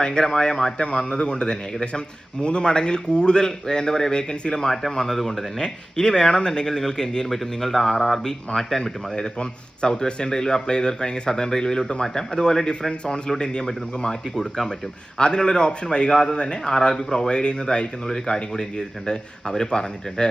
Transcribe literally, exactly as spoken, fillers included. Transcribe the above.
ഭയങ്കരമായ മാറ്റം വന്നതുകൊണ്ട് തന്നെ, ഏകദേശം മൂന്ന് മടങ്ങിൽ കൂടുതൽ, എന്താ പറയുക, വേക്കൻസിയിൽ മാറ്റം വന്നതുകൊണ്ട് തന്നെ ഇനി വേണമെന്നുണ്ടെങ്കിൽ നിങ്ങൾക്ക് എന്ത് ചെയ്യാൻ പറ്റും? നിങ്ങളുടെ R R B മാറ്റാൻ പറ്റും. അതായത് ഇപ്പം south western railway apply ചെയ്തവർക്കാണെങ്കിൽ southern റെയിൽവേയിലോട്ട് മാറ്റാം. അതുപോലെ ഡിഫറെന്റ് സോൺസിലോട്ട് എന്ത് ചെയ്യാൻ പറ്റും? നമുക്ക് മാറ്റി കൊടുക്കാൻ പറ്റും. അതിനുള്ളൊരു ഓപ്ഷൻ വൈകാതെ തന്നെ R R B provide ചെയ്യുന്നതായിരിക്കും എന്നുള്ളൊരു കാര്യം കൂടി എന്ത് ചെയ്തിട്ടുണ്ട്, അവർ പറഞ്ഞിട്ടുണ്ട്.